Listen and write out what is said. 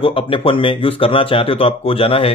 को अपने फोन में यूज करना चाहते हो तो आपको जाना है।